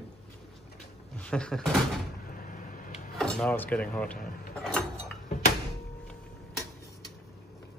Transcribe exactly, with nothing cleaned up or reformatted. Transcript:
Now it's getting hot. Huh?